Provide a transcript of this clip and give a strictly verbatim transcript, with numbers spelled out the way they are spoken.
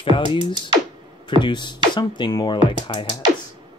Values produce something more like hi-hats.